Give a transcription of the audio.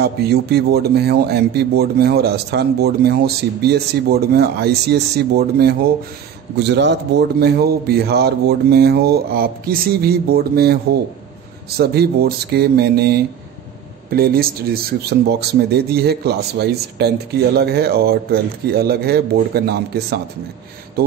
आप UP board में हो, एमपी बोर्ड में हो, राजस्थान बोर्ड में हो, सीबीएसई बोर्ड में हो, आईसीएसई बोर्ड में हो, गुजरात बोर्ड में हो, बिहार बोर्ड में हो, आप किसी भी बोर्ड में हो, सभी बोर्ड्स के मैंने playlist description box में दे दी है। Class wise 10th की अलग है और 12th की अलग है, बोर्ड का नाम के साथ में। तो।